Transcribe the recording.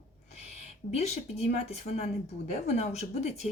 Більше підійматись вона не буде, вона вже буде тільки.